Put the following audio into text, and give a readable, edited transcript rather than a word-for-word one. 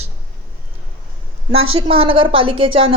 नाशिक महानगरपालिकेच्या.